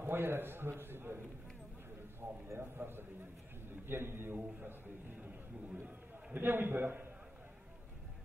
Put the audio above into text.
Royal Ascot cette année, chose extraordinaire, face à des filles de Galileo, face à des filles de tout ce que vous voulez. Eh bien, Whipper.